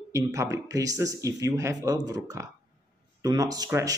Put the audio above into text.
in public places if you have a verruca. Do not scratch